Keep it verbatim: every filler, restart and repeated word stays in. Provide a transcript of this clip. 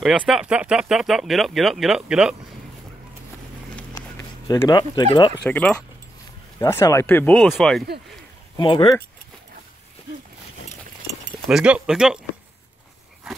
Oh, yeah, stop, stop, stop, stop, stop. Get up, get up, get up, get up. Shake it up, shake it up, shake it up. Y'all sound like pit bulls fighting. Come over here. Let's go, let's go.